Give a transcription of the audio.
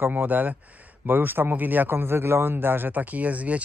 Model, bo już tam mówili, jak on wygląda, że taki jest, wiecie,